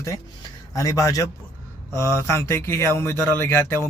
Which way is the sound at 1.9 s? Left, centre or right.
Left.